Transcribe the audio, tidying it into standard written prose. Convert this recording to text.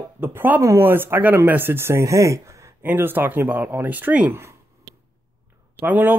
The problem was I got a message saying, hey, Angel's talking about on a stream. So I went over.